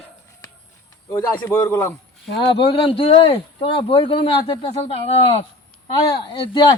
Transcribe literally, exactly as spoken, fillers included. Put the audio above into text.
ওই যে আইসি বইয়ের গোলাম। হ্যাঁ, বই গেলাম তুই, ওই তোরা বই গেলাম হাতে পেশাল পারস। আয় দিয়া।